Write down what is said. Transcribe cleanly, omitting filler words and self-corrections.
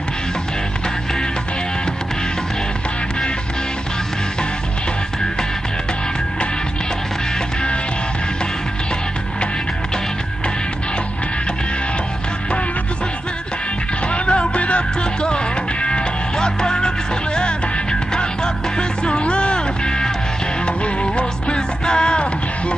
What for peace now?